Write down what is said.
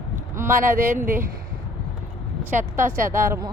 మనదేంది చెత్త చెదారము.